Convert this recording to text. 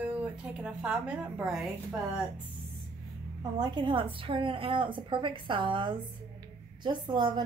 Taking a 5-minute break, but I'm liking how it's turning out. It's a perfect size. Just loving.